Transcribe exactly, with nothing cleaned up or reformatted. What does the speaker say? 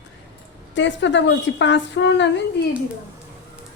তেজপাতা বলছি, পাঁচফোড়ন আমি দিয়ে দিলাম।